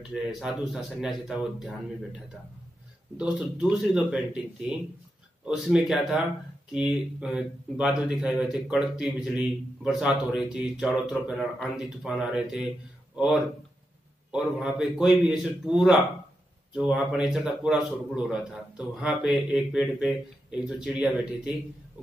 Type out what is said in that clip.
साधु था, सन्यासी था, वो ध्यान में बैठा था। दोस्तों दूसरी जो पेंटिंग थी उसमें क्या था कि बादल दिखाए हुए थे, कड़कती बिजली, बरसात हो रही थी, चारों तरफ आंधी तूफान आ रहे थे और वहाँ पे कोई भी ऐसे पूरा जो वहाँ पर नेचर था पूरा शोरगुल हो रहा था। तो वहाँ पे एक पेड़ पे एक जो चिड़िया बैठी थी।